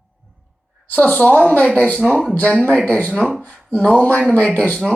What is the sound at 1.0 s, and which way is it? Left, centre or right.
A woman's voice, left.